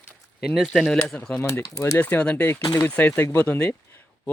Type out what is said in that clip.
ఎన్ని వస్తే అన్ని వదిలేస్తారు కొంతమంది. వదిలేస్తే ఏమవుతుందంటే కిందకి వచ్చి సైజ్ తగ్గిపోతుంది.